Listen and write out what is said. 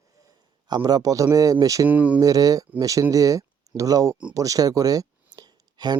আমরা প্রথমে মেশিন মেরে মেশিন দিয়ে ধুলা পরিষ্কার করে হ্যান্ড।